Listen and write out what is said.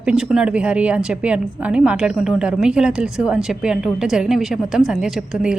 తప్పించుకున్నాడు విహారీ అని చెప్పి అని మాట్లాడుకుంటూ ఉంటారు. మీకు ఎలా తెలుసు అని చెప్పి అంటూ ఉంటే జరిగిన విషయం మొత్తం సంధ్య చెప్తుంది.